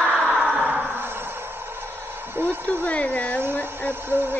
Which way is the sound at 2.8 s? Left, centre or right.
Left.